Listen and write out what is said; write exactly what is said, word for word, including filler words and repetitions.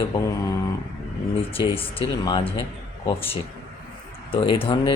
এবং নিচে স্টিল, মাঝে ককশিট। তো এই ধরনের।